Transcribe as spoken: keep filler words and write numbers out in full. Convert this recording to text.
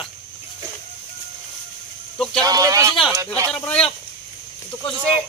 Untuk cara melintasinya dengan cara merayap. Untuk posisi.